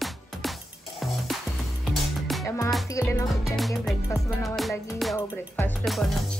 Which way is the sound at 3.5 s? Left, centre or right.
Centre.